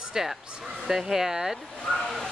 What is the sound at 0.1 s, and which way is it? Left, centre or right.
Speech, centre.